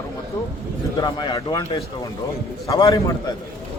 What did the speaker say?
ಮತ್ತು ಸಿದ್ದರಾಮಯ್ಯ ಅಡ್ವಾಂಟೇಜ್ ತಗೊಂಡು ಸವಾರಿ ಮಾಡ್ತಾ ಇದ್ದಾರೆ.